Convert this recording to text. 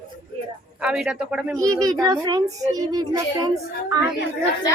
ఆ వీడియోతో కూడా మేము ఈ వీధిలో ఫ్రెండ్స్, ఈ వీధిలో ఫ్రెండ్స్, ఆ వీధిలో.